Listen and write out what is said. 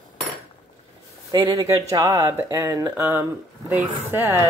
They did a good job, and they said